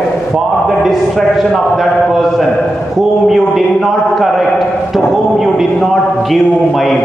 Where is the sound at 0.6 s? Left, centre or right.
Centre.